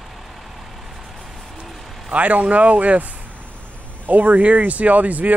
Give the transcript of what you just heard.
I don't know if over here you see all these vehicles.